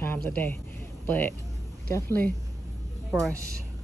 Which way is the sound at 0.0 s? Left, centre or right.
Centre.